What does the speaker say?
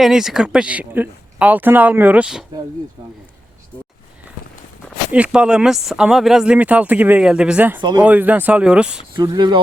En iyisi 45 altını almıyoruz. İlk balığımız ama biraz limit altı gibi geldi bize. Salıyoruz. O yüzden salıyoruz. Sürdürülebilir.